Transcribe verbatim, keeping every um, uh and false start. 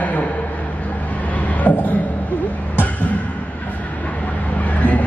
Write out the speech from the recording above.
อยู่